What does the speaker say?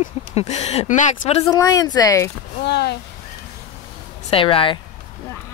Max, what does the lion say? Roar. Say roar.